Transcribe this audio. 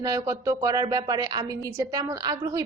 অধিনায়কত্ব করার ব্যাপারে আমি নিজে তেমন আগ্রহী।